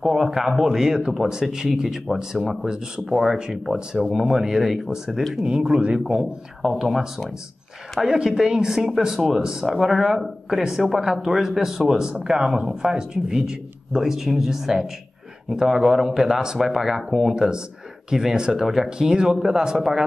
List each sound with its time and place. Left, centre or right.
0.0 s speech: centre
5.4 s speech: centre